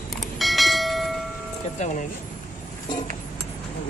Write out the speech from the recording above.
କେତେଟା ବନେଇବି?